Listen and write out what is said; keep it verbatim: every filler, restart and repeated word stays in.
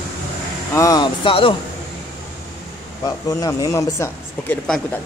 Ha, besar tu. empat puluh enam memang besar. Sprocket depan aku tak.